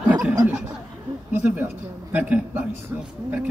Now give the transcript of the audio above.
Perché? Giulio Cesare. Non serve altro. Perché? Bravissimo. Perché?